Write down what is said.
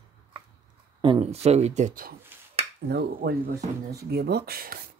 And so it did. No oil was in this gearbox.